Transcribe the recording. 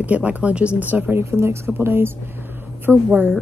Get like lunches and stuff ready for the next couple days for work.